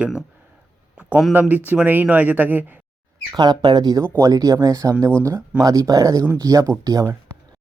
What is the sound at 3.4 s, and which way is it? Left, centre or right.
Speech, right.